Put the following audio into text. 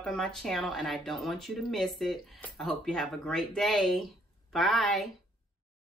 On my channel, and I don't want you to miss it. I hope you have a great day. Bye.